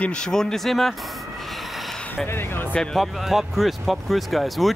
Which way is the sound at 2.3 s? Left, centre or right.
Left.